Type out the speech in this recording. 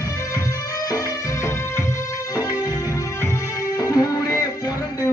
ஊரே புரண்டு.